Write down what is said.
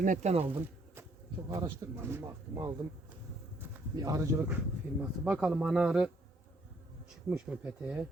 İnternetten aldım. Çok araştırmadım, baktım aldım. Bir arıcılık firması. Bakalım ana arı çıkmış mı peteğe?